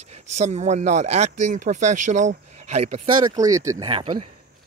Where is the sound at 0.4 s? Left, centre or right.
Right.